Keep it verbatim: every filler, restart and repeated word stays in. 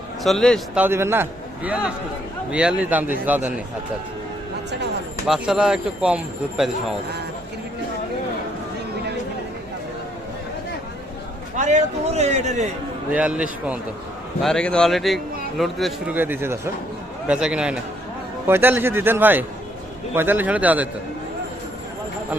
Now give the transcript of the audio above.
চল্লিশ তাও দিবেন না? বিয়াল্লিশ দাম দিয়েছে, তাও দেননি। আচ্ছা আচ্ছা, বাচ্চারা একটু কম দুধ পাইছে সম্ভবত। বিয়াল্লিশ পর্যন্ত। বাইরে কিন্তু অলরেডি লোড দিতে শুরু করে দিয়েছে দর্শক, বেচা কিনা হয় না। পঁয়তাল্লিশে দিতেন ভাই, পঁয়তাল্লিশ হলে দেওয়া যেত।